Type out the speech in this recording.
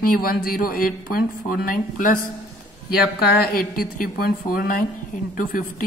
108.49 plus ये आपका है 83.49 इंटू 50।